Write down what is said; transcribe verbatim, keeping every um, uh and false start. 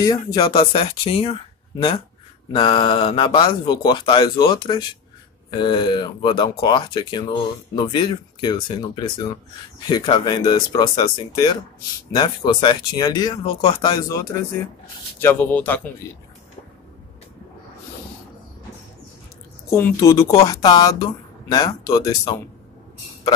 E já tá certinho, né? Na, na base, vou cortar as outras. É, vou dar um corte aqui no, no vídeo, porque vocês não precisam ficar vendo esse processo inteiro, né? Ficou certinho ali, vou cortar as outras e já vou voltar com o vídeo. Com tudo cortado, né? Todas são